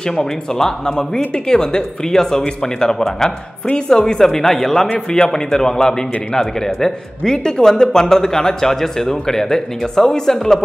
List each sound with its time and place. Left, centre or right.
0.2 s a man's voice: centre